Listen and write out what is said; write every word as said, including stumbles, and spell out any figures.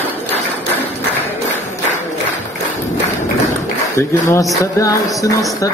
Taigi nuostabiausi, nuostabiausi.